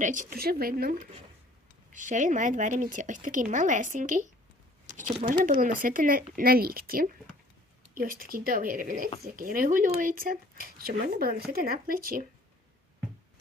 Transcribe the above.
Речі, дуже видно. Ще він має два ремінці. Ось такий малесенький, щоб можна було носити на лікті. І ось такий довгий ремінець, який регулюється, щоб можна було носити на плечі.